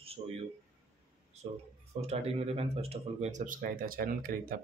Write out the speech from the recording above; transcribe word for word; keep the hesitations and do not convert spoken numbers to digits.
Show you. So before starting video, friend, first of all go and subscribe the channel, click the